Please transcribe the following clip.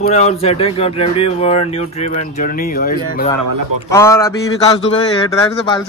पूरा और सेट है, got ready for new trip and journey guys, मजा आने वाला बहुत। और अभी विकास दुबे हेयर ड्रायर से बाल।